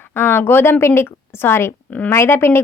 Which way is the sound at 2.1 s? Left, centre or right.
Left.